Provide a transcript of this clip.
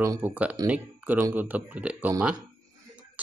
(nik);